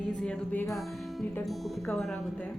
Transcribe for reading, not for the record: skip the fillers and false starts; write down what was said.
Easy, ಅದು ಬೇಗ ನೀಟಾಗಿ ಮುಖಕ್ಕೆ ಕವರ್ ಆಗುತ್ತೆ.